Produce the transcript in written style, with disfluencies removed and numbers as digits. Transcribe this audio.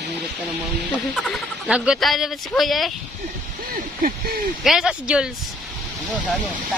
Gulat ka naman. Naguta naman si Kuya eh. Kaya sa si Jules. Ano, sa ano?